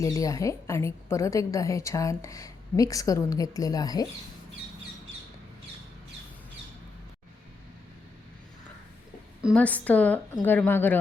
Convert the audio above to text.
आहे आणि परत एकदा हे छान मिक्स करून घेतलेलं आहे. मस्त गरमागरम.